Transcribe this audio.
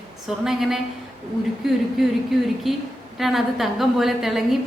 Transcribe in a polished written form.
സ്വർണ്ണം ഇങ്ങനെ ഉരുക്കി ഉരുക്കി ഉരുക്കി ഉരുക്കിയിട്ടാണ് അത് തങ്കം പോലെ തിളങ്ങി.